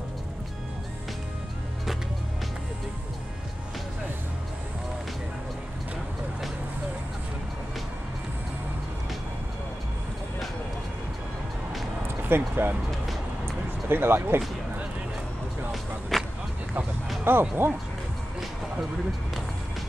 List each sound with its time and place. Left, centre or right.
12.2 s speech: right
13.8 s speech: right
15.7 s music: centre
17.2 s speech: right